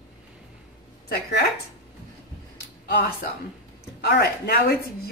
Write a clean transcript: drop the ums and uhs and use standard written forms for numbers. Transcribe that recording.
Is that correct? Awesome. All right, now it's